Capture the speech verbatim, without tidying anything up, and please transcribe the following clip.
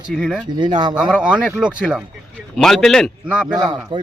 চিনি না। চিনি না আমরা। আমরা অনেক লোক ছিলাম। মাল পেলেন? না, পেলাম না।